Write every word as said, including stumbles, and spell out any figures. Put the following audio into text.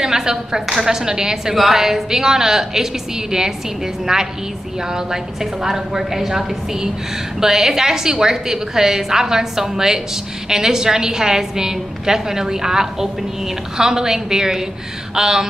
Myself a pro professional dancer because being on a H B C U dance team is not easy, y'all. Like, it takes a lot of work, as y'all can see, but it's actually worth it because I've learned so much, and this journey has been definitely eye-opening and humbling very. Um,